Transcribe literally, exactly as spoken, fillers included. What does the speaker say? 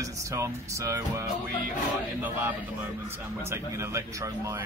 It's Tom. So uh, we are in the lab at the moment and we're taking an electromyogram.